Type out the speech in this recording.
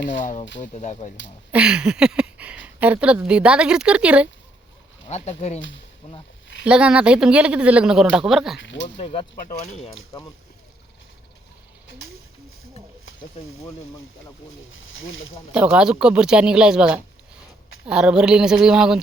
कोयतं दाखवायचं मला. अरे तुला दादागिरीच करते रे. आता करीन पुन्हा. लग्न आता इथून गेलं की तिचं लग्न करून टाकू बरं का. बोलतोय गचपटवानी आणि का मग कसं बी बोलेन मग त्याला कोण आहे? बोललं का? तर बघा अजून कब्बर चार निघलायच बघा. अरे भरली ना सगळी मागून.